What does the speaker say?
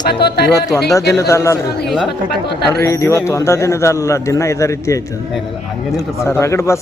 ಇವತ್ತು ಒಂದೇ ದಿನದ ಅಲ್ಲ ಅಲ್ರಿ? ಅಲ್ರಿ, ಇದು ಇವತ್ತು ಒಂದೇ ದಿನದ ಅಲ್ಲ, ದಿನ ಇದೇ ರೀತಿ ಐತೆ. ಇಲ್ಲ, ಹಂಗೇನಿಲ್ಲ. ಸರ್, ರಗಡ್ ಬಸ್.